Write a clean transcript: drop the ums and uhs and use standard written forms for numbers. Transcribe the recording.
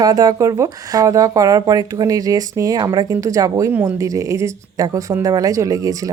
খাওয়া দাওয়া করবো। খাওয়া দাওয়া করার পর একটুখানি রেস্ট নিয়ে আমরা কিন্তু যাবো ওই মন্দিরে। এই যে দেখো সন্ধ্যাবেলায় চলে গিয়েছিলাম।